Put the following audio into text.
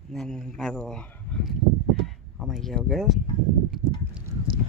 And then my little, all my yoga.